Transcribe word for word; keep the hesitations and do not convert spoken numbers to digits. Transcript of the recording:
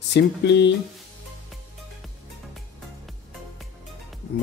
Simply.